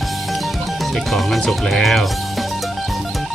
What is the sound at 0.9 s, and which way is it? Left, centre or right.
Speech, centre.